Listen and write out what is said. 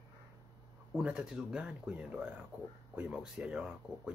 Una tatizo gani kwenye ndoa yako, kwenye mahusiano yako, kwenye